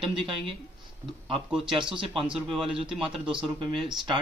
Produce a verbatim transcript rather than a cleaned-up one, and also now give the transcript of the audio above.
दिखाएंगे आपको चार सौ से पाँच सौ रुपये वाले जूते मात्र दो सौ रुपये में स्टार्ट।